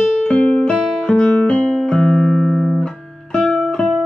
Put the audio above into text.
(no speech)